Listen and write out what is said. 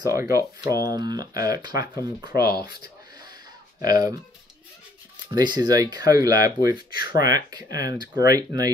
That I got from Clapham Craft. This is a collab with Trakke and Great